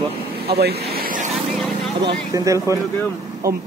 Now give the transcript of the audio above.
Apa iki? Apa? Sing telepon. Om.